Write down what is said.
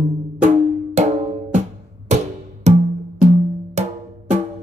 (no speech)